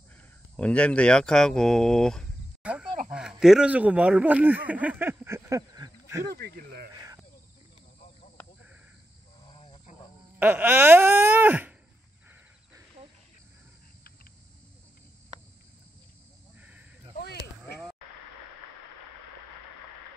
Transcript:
원장님도 약하고. 데려주고 말을 받네. 기름이길래. 아.